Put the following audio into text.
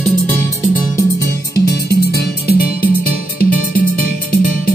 (no speech)